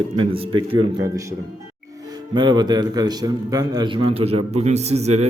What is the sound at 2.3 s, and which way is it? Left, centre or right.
A man's voice, centre.